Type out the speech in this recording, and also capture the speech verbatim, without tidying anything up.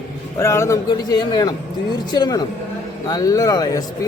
ഒരാൾ നമുക്ക് വേണ്ടി ചെയ്യാൻ വേണം, തീർച്ചയായിട്ടും വേണം. നല്ലൊരാളെ എസ് പി.